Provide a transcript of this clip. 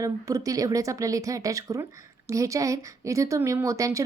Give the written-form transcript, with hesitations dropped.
पुरतील एवढेच आपल्याला इथे अटॅच करून घ्यायचे आहेत. इथे तुम्ही मोत्यांचे.